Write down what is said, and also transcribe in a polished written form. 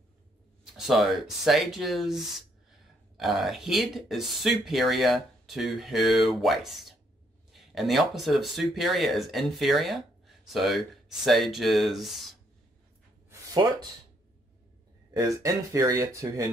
So Sage's head is superior to her waist. And the opposite of superior is inferior. So Sage's foot is inferior to her